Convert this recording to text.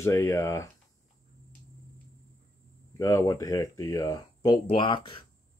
A what the heck, the bolt block.